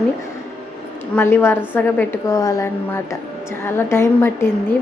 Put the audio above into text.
మళ్ళీ వరుసగా పెట్టుకోవాలన్నమాట. చాలా టైం పట్టింది.